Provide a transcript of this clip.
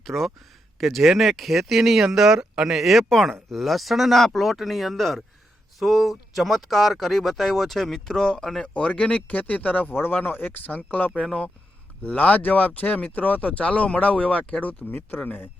મિત્રો, કે જેને ખેતીની અંદર અને એ પણ લસણના પ્લોટની અંદર શું ચમત્કાર કરી બતાવ્યો છે મિત્રો, અને ઓર્ગેનિક ખેતી તરફ વળવાનો એક સંકલ્પ એનો લાજવાબ છે મિત્રો. તો ચાલો મળાવું એવા ખેડૂત મિત્રને.